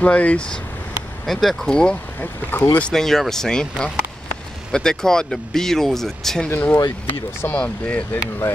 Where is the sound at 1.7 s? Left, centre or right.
Centre.